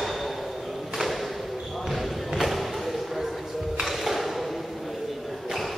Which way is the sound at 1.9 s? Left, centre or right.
Centre.